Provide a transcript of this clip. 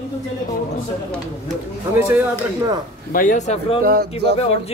हमेशा याद रखना। ভাইয়া, স্যাফরন কিভাবে।